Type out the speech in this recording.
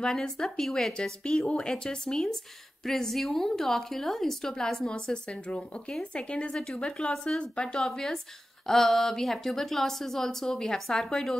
One is the POHS. POHS means presumed ocular histoplasmosis syndrome. Okay. Second is the tuberculosis, but obvious. We have tuberculosis also. We have sarcoidosis.